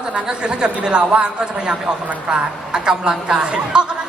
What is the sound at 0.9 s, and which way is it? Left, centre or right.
A woman's voice, right.